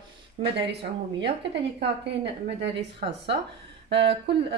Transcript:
مدارس عموميه وكذلك كاين مدارس خاصة. كل.